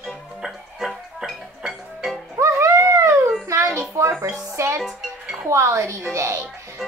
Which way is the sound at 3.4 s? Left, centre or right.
Right.